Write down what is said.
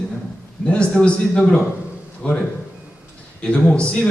Нести у світ добро, творити. І тому всі.